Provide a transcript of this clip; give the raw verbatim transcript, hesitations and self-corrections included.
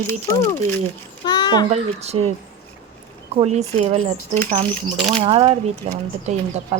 வீட்டில் வந்துட்டு பொங்கல் வச்சு கோழி சேவல் அறுத்து சாமி கும்பிடுவோம். யார் யார் வீட்டில் வந்துட்டு இந்த பல.